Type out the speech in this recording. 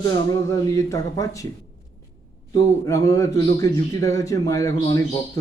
রামলাল নিজের টাকা পাচ্ছে। তো রামলাল লোককে যুক্তি দেখাচ্ছে মায়ের এখন অনেক ভক্ত।